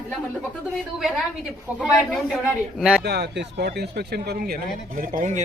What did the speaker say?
तिला म्हणलं फक्त तुम्ही इथं उभे राहा, मी ते खोकं बाहेर नेऊन ठेवणार आहे. नाही. ते स्पॉट इन्स्पेक्शन करून घे ना, म्हणजे पाहून घे.